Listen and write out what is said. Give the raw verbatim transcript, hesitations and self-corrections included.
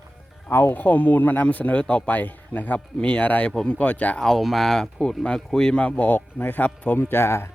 เอาข้อมูลมานำเสนอต่อไปนะครับ มีอะไรผมก็จะเอามาพูดมาคุยมาบอกนะครับ ผมจะ